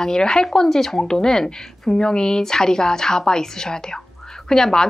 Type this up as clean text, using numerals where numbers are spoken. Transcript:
강의를 할 건지 정도는 분명히 자리가 잡아 있으셔야 돼요. 그냥